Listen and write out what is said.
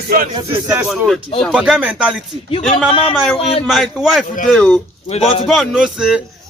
Son is 6 years old. Forget mentality. You go Im mama, my wife dey o, but God know say.